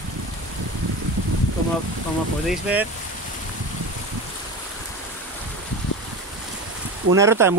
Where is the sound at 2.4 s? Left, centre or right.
Centre.